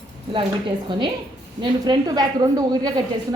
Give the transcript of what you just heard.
ఇలాగ పెట్టేసుకొని నేను ఫ్రంట్ బ్యాక్ రెండు ఒకటిగా కట్ చేసుకున్నాను.